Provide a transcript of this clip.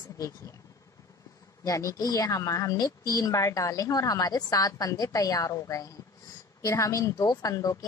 देखिए, यानी कि ये हमने 3 बार डाले हैं और हमारे 7 फंदे तैयार हो गए हैं। फिर हम इन 2 फंदों के